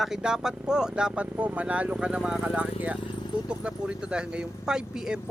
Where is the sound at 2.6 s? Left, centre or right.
Right.